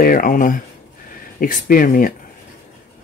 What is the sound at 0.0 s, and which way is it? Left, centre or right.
Speech, left.